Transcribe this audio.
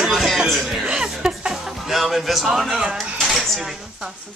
My hands. Now I'm invisible. Oh my gosh. You can't see me. Yeah, that's awesome.